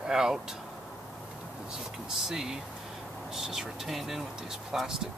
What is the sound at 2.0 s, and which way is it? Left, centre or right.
Speech, centre.